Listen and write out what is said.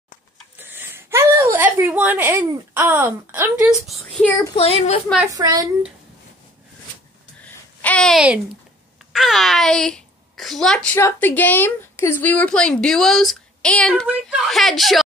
Hello everyone, and I'm just here playing with my friend, and I clutched up the game because we were playing duos and headshot.